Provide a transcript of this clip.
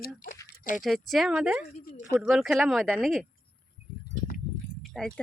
এটা হচ্ছে আমাদের ফুটবল খেলা ময়দান নাকি, তাই তো।